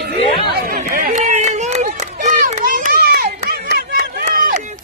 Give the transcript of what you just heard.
Go, run, run, run, run, run!